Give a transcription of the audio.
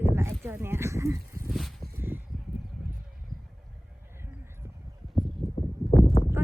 ละไอ้เจ้าเนี้ย